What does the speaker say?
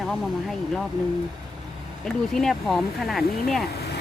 อ้อมเอามาให้อีกรอบนึง แล้วดูสิเนี่ยผอมขนาดนี้เนี่ย